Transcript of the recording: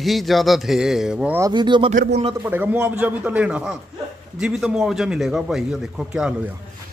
ही ज्यादा थे वहाँ वीडियो में, फिर बोलना तो पड़ेगा, मुआवजा भी तो लेना जी भी तो मुआवजा मिलेगा भाई। ये देखो क्या हाल होया।